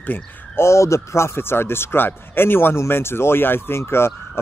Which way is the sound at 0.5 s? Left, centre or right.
Left.